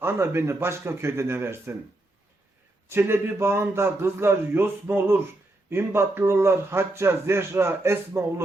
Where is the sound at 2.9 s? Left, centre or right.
Right.